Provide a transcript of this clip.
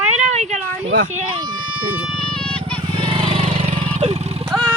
হয়ে গেল, আমি বাহ। শেষ।